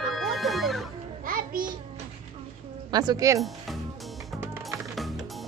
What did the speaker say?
Aku cuma babi. Masukin.